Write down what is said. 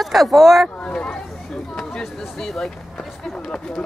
Let's go, four. Just to see, like.